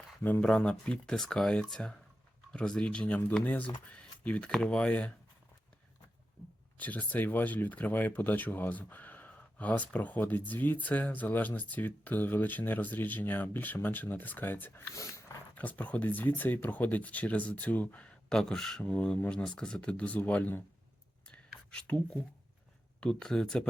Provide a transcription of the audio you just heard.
Мембрана підтискається розрідженням донизу і відкриває через цей важіль відкриває подачу газу. Газ проходить звідси, в залежності від величини розрідження, більше-менше натискається. Газ проходить звідси і проходить через цю також, можна сказати, дозувальну штуку. Тут це.